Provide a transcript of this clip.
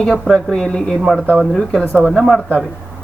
ಪ್ರಕ್ರಿಯೆಯಲ್ಲಿ ಏನು ಮಾಡ್ತಾವಂದ್ರೆ ಇವು ಕೆಲಸವನ್ನು ಮಾಡ್ತಾವೆ.